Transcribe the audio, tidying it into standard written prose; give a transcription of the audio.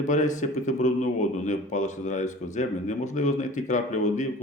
Берешся пити брудну воду, не впалиш ізраїльську землю, неможливо знайти краплю води в.